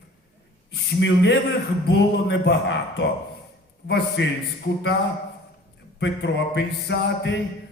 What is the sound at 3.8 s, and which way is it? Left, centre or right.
Mantra, left.